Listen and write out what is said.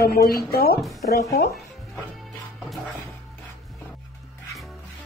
Molito rojo.